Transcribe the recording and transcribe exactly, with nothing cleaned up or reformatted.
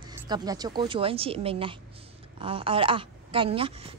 Cập nhật cho cô chú anh chị mình này. À, à, à cành nhá.